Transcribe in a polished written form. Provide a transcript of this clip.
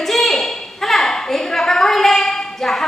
ହେଲା, ଏହିପରି ବାପା କହିଲେ ଯାହା।